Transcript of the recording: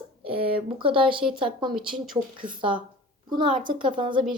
Bu kadar şey takmam için çok kısa. Bunu artık kafanıza bir